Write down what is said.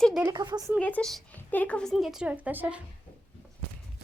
Deli kafasını getir. Deli kafasını getiriyor arkadaşlar.